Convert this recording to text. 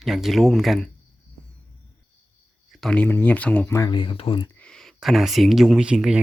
อยากจะรู้เหมือนกัน ตอนนี้มันเงียบสงบมากเลยครับทุกคน ขนาดเสียงยุงพี่คิงก็ยัง